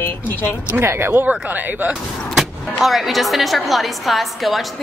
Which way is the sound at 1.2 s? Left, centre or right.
Right.